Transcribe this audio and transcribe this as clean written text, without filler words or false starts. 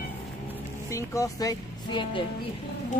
5, 6, 7 y.